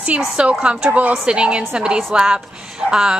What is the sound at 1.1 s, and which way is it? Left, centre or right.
A woman's voice, centre.